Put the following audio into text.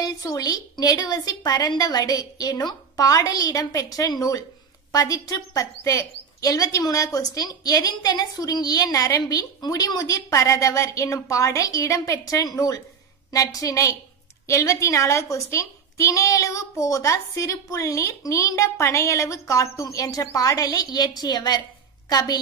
சூழி நெடுவசி பரந்த வடு எனும் பாடல் இடம்பெற்ற நூல் பதிற்றுப்பத்து. 73வது கொஸ்டின், எரிந்தென சுருங்கிய நரம்பின் முடிமுதிர் பரதவர் என்னும் பாடல் இடம்பெற்ற நூல் நற்றிணை. 74வது கொஸ்டின், தினையளவு போதா சிறுபுல் நீர் நீண்ட பனையளவு காட்டும் என்ற பாடலை இயற்றியவர் கபிலர்.